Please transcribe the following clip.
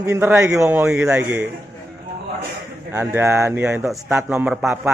Pinter iki wong-wong iki kita iki. Anda nih untuk start nomor 4.